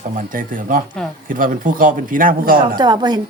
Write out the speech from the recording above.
ก็มั่นใจเติบเนาะ ค่ะ คิดว่าเป็นผู้เก่าเป็นผีนางผู้เก่าล่ะ แต่ว่าบ่เห็น